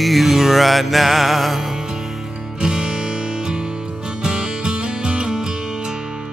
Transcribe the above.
You right now.